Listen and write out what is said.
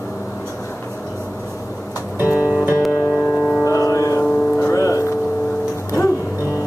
Oh yeah. All right.